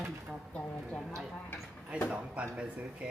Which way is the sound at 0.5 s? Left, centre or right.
Centre.